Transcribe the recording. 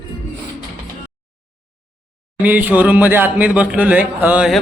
मी शोरूममध्ये आतमध्ये बसलेलो आहे. हे.